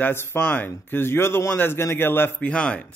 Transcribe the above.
That's fine, because you're the one that's going to get left behind.